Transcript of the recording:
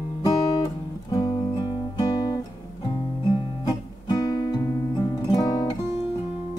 (no speech)